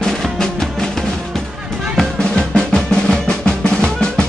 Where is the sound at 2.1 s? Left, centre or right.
Centre.